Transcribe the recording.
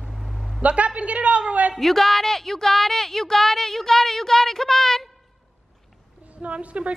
Look up and get it over with. You got it, you got it, you got it, you got it, you got it, come on. No, I'm just going to break.